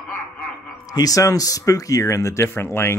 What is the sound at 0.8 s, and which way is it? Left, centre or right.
Speech, left.